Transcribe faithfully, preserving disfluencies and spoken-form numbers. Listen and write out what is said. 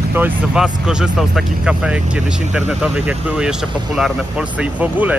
Ktoś z Was korzystał z takich kafejek kiedyś internetowych, jak były jeszcze popularne w Polsce i w ogóle.